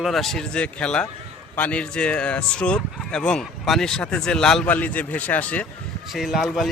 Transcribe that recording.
জলরাশির যে খেলা, পানির যে স্রোত এবং পানির সাথে যে লাল বালি যে ভেসে আসে, সেই লাল বালি।